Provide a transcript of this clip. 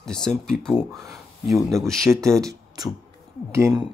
The same people you negotiated to gain.